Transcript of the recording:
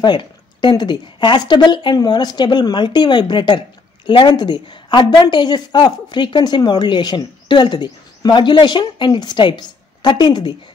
10thది astable and monostable multi vibrator. 11thది advantages of frequency modulation. 12thది modulation and its types. 13thది.